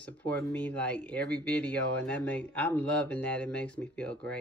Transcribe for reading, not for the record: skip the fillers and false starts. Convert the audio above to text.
Support me like every video, and I'm loving that. It makes me feel great.